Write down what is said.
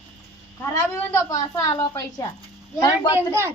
ખરાબી હોય ને તો પાછા આલો પૈસા. ગેરંટી.